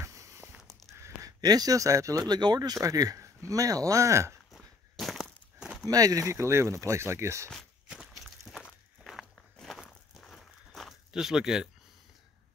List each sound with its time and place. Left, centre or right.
0.0 s walk: right
0.5 s a sound: centre
1.2 s speech: right
2.2 s speech: right
2.8 s speech: right
4.5 s a sound: centre
5.9 s speech: right
6.3 s speech: right
8.1 s walk: centre